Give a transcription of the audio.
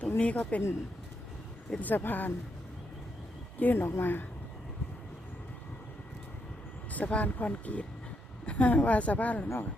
ตรงนี้ก็เป็นสะพาน ยื่นออกมา สะพานคอนกรีต ว่าสะพานแล้วเนาะ